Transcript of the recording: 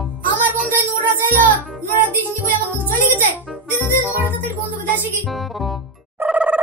আমার বন্ধু নোড়া চাইলো, নোড়া দিসনি বলে আমার বন্ধু চলে গেছে। দে দে দে, নোড়া তাড়াতাড়ি বন্ধুকে দেশে কি।